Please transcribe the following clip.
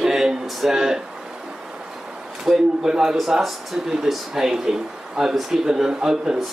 And when I was asked to do this painting, I was given an open